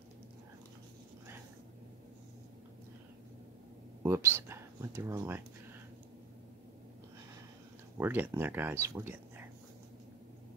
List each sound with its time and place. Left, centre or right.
4.0 s speech: centre
8.0 s speech: centre